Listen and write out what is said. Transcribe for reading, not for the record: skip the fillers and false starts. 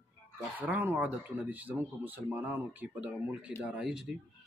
کافرانو عادتونه دي چې زموږ په مسلمانانو کې په دغه ملک کې دا رایج دي.